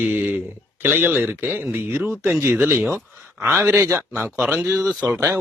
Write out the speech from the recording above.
கிளைகள் இருக்கு. இந்த 25 இதுலயும் ஆவரேஜா நான் குறைஞ்சது சொல்றேன்.